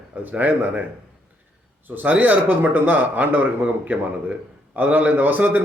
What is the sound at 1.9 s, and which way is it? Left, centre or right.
A man's voice, right.